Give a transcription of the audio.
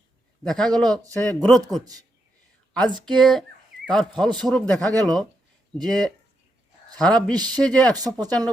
দেখা গেল সে গ্রোথ করছে। আজকে তার ফলস্বরূপ দেখা গেল যে সারা বিশ্বে যে 195।